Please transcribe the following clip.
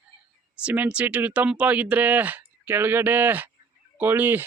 Cement seat ತಂಪಾಗಿದ್ದರೆ ಕೆಳಗಡೆ ಕೋಳಿ.